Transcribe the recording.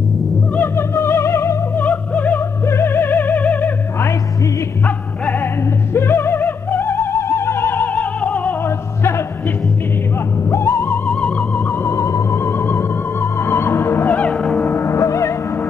I seek a friend. No self-deceiver.